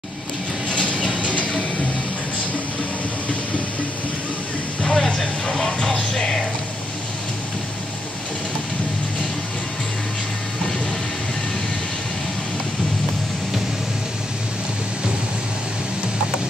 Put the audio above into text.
Present from Uncle Sam.